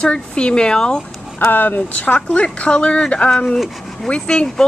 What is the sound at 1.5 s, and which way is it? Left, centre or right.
Speech, left.